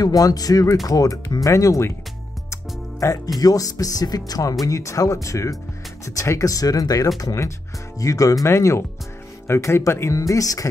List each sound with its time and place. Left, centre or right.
0.0 s speech: left
2.5 s music: left
3.3 s speech: left
4.6 s speech: left
8.5 s speech: left